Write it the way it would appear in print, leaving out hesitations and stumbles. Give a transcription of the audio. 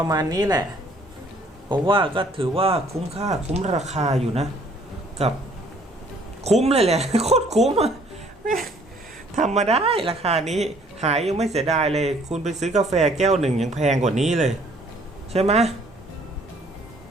ระมาณนี้แหละ ผมว่าก็ถือว่าคุ้มค่าคุ้มราคาอยู่นะ กับ คุ้มเลยแหละ โคตรคุ้มอะแม่ง ทำมาได้ราคานี้หายยังไม่เสียดายเลย คุณไปซื้อกาแฟแก้วหนึ่งยังแพงกว่านี้เลย ใช่ไหม